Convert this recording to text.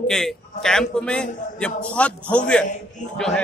के कैंप में ये बहुत भव्य जो है।